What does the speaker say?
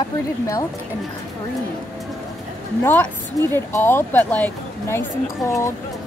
Evaporated milk and cream. Not sweet at all, but like nice and cold.